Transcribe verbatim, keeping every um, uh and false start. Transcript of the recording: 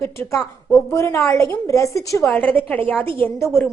இருக்கான். ஒவ்வொரு நாளையும் ரசிச்சு வாழ்றது கிடையாது எந்த ஒரு.